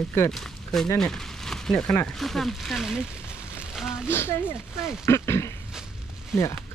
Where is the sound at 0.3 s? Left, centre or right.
Centre.